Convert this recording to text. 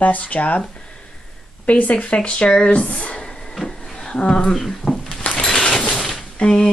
Best job. Basic fixtures.